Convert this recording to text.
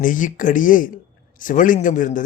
நெய்யுக்கடியே சிவலிங்கம் இருந்ததை.